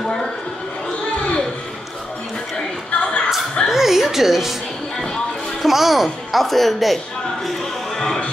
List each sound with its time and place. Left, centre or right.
0.0 s a sound: centre
2.9 s a sound: left
3.6 s music: centre
4.9 s music: centre
5.6 s speech: centre
7.9 s music: centre